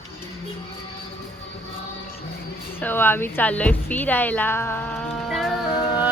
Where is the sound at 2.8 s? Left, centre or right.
Centre.